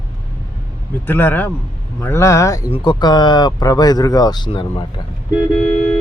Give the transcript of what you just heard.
మిత్రులారా, మళ్ళా ఇంకొక ప్రభ ఎదురుగా వస్తుందన్నమాట.